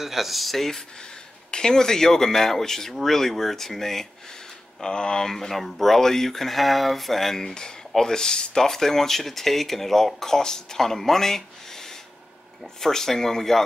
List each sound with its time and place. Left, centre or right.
0.0 s speech: centre
4.8 s speech: centre
5.5 s speech: centre